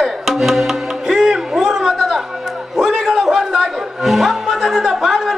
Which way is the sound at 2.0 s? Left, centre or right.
Centre.